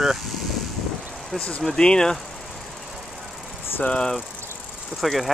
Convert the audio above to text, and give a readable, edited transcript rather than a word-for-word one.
This is Medina. It's looks like it